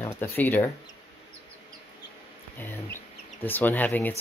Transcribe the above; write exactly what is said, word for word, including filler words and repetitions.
Now with the feeder, and this one having its